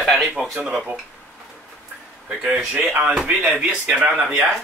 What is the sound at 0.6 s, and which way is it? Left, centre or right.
Speech, centre.